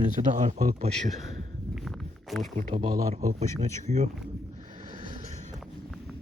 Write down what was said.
De Arpalıkbaşı. Bozkurt'a bağlı Arpalıkbaşı'na çıkıyor.